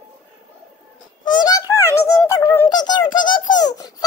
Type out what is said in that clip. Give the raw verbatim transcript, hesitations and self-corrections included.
এই দেখো, আমি কিন্তু ঘুম থেকে উঠে গেছি।